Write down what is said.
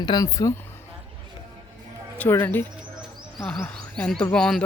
Entrance చూడండి, ఆహా ఎంత బాగుందో.